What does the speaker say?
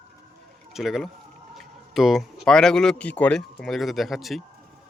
চলে গেল। তো পায়রাগুলো কি করে তোমাদের কাছে দেখাচ্ছি।